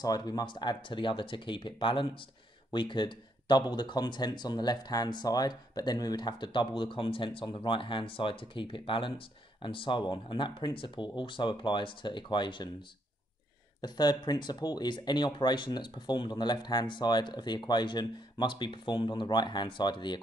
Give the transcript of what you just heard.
Side we must add to the other to keep it balanced. We could double the contents on the left hand side, but then we would have to double the contents on the right hand side to keep it balanced, and so on. And that principle also applies to equations. The third principle is any operation that's performed on the left hand side of the equation must be performed on the right hand side of the